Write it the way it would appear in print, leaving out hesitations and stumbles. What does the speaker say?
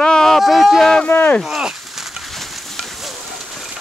PTM!